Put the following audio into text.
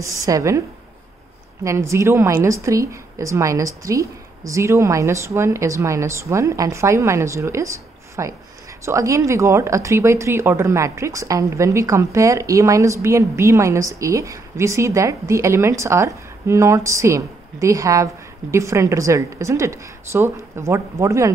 7, then 0 minus 3 is minus 3, 0 minus 1 is minus 1, and 5 minus 0 is 5. So again we got a 3 by 3 order matrix, and when we compare A minus B and B minus A, we see that the elements are not same. They have different result, isn't it? So what we